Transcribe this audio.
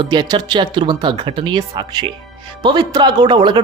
ಸದ್ಯ ಚರ್ಚೆ ಆಗ್ತಿರುವಂತಹ ಘಟನೆಯೇ ಸಾಕ್ಷಿ. ಪವಿತ್ರ ಗೌಡ ಒಳಗಡೆ.